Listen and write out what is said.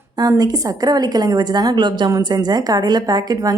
நான் அன்றைக்கி சக்கரவள்ளி கிழங்கு வச்சு தாங்க குலோப் ஜாமுன் செஞ்சேன். கடையில் பேக்கெட் வாங்கி.